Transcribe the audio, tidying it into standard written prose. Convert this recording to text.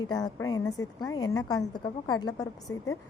அதுக்கப்புறம் எண்ணெய் சேர்த்துக்கலாம். எண்ணெய் காஞ்சதுக்கப்புறம் கடலைப்பருப்பு சேர்த்து.